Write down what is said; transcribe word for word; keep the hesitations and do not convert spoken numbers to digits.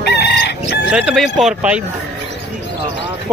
So ito ba yung four five?